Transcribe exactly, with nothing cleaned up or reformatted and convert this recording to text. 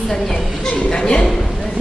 Pisanje i čitanje.